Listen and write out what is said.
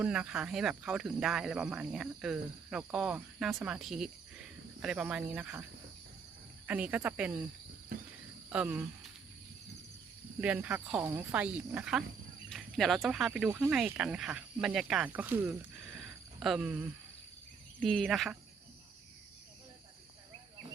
นะคะ ให้แบบเข้าถึงได้อะไรประมาณเนี้ยเออแล้วก็นั่งสมาธิ อะไรประมาณนี้นะคะ อันนี้ก็จะเป็น เอ่ม เรือนพักของฝ่ายหญิงนะคะ เดี๋ยวเราจะพาไปดูข้างในกันค่ะ บรรยากาศก็คือ เอ่ม ดีนะคะ